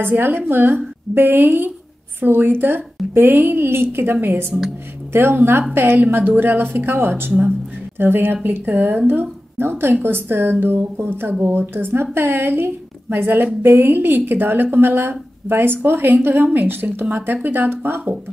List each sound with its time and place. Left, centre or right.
0.0 s a woman's voice: right